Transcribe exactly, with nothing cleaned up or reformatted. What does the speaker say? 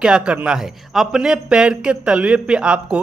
क्या करना है, अपने पैर के तलवे पे आपको।